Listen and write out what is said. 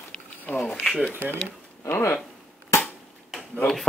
Oh shit, can you? I don't know. Nope.